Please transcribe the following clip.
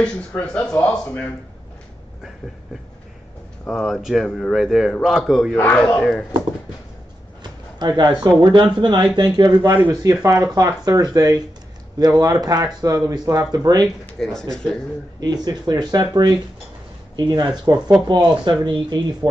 Chris. That's awesome, man. Oh, Jim, you're right there. Rocco, you're right there. All right, guys. So we're done for the night. Thank you, everybody. We'll see you at 5 o'clock Thursday. We have a lot of packs that we still have to break. 86 player. 86 player set break. 89 score football. 70, 84.